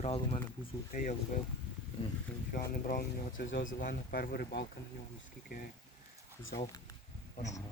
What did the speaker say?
Брав у мене був золотий, я ловив. Ніфіга не брав на нього, це взяв зелену, перша рибалка на нього, скільки взяв. Аж.